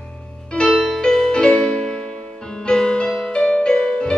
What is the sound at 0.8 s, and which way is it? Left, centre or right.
Music, centre.